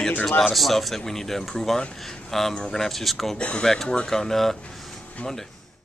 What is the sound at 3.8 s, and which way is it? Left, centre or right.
Speech, centre.